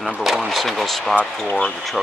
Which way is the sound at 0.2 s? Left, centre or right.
Centre.